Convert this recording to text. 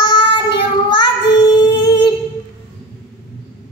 Rajim.